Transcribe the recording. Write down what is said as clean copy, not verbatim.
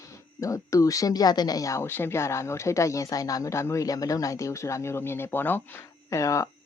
သူရှင်းပြတဲ့အရာကိုရှင်းပြတာမျိုးထိပ်တိုက်ရင်ဆိုင်တာမျိုးဒါမျိုးတွေလည်းမလုပ်နိုင်သေးဘူးဆိုတာမျိုးလိုမြင်နေပေါ့နော်အဲ့တော့။